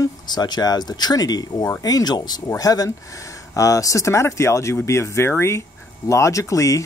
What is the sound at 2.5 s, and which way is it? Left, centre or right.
Speech, left.